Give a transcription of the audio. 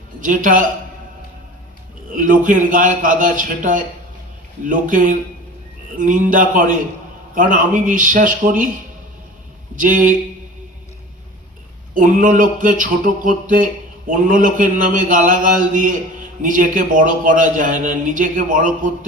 যেটা লোকের গায়ে কাদা ছেটায়, লোকের নিন্দা করে। কারণ আমি বিশ্বাস করি যে অন্য লোককে ছোট করতে, অন্য লোকের নামে গালাগাল দিয়ে নিজেকে বড় করা যায় না। নিজেকে বড় করতে।